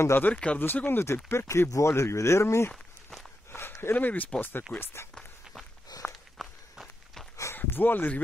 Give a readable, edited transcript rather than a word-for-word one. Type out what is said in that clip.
Andato Riccardo, secondo te perché vuole rivedermi? E la mia risposta è questa. Vuole rivedermi.